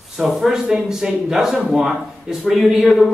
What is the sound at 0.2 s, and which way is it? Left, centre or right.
A man's voice, centre.